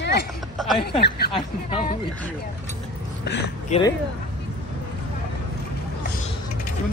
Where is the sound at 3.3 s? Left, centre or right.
Left.